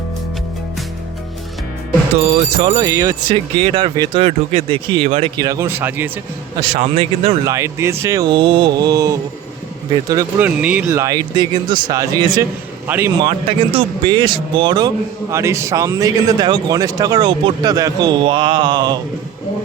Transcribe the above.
তো চলো, এই হচ্ছে গেট, আর ভেতরে ঢুকে দেখি এবারে কীরকম সাজিয়েছে। আর সামনে কিন্তু লাইট দিয়েছে, ও ও ভেতরে পুরো নীল লাইট দিয়ে কিন্তু সাজিয়েছে। আর এই মাঠটা কিন্তু বেশ বড়। আর এই সামনেই কিন্তু দেখো গণেশ ঠাকুরের ওপরটা দেখো, ওয়াও।